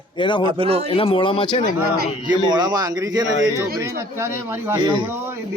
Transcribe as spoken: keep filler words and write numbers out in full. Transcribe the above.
એના પેલો એના મોળામાં છે ને, મોળામાં. જે મોઢામાં આંગળી છે ને એ છોકરી. અત્યારે મારી વાત સાંભળો. એ.